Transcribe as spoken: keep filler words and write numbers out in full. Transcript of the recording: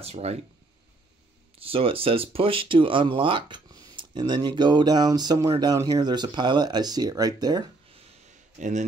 Right. So it says push to unlock, and then you go down somewhere down here, there's a pilot. I see it right there. And then